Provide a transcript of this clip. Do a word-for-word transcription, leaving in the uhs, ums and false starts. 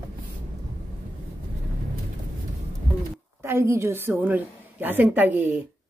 딸기 주스 오늘 야생 딸기.